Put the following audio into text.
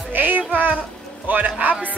Ava, or the opposite.